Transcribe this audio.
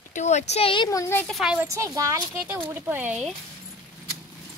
2 వచ్చాయి, ముందు అయితే 5 వచ్చాయి, గాలికి అయితే ఊడిపోయాయి.